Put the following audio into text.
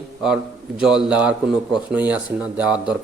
আর জল দেওয়ার কোনো প্রশ্নই আসে না, দেওয়ার দরকার।